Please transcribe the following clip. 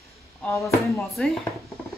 अब चाहिँ म चाहिँ।